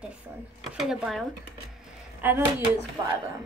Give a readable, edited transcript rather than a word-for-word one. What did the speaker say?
This one for the bottom. I don't use bottom.